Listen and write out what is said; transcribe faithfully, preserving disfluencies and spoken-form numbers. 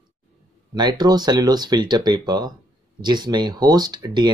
Nitrocellulose filter paper जिसमें host D N.